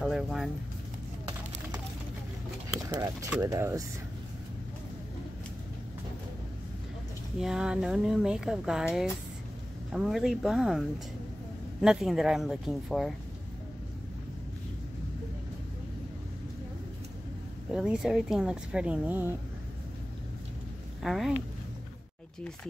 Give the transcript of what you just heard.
Color one. Pick her up two of those. Yeah, no new makeup, guys. I'm really bummed. Nothing that I'm looking for. But at least everything looks pretty neat. All right. I do see.